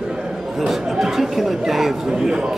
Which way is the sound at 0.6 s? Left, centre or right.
Centre.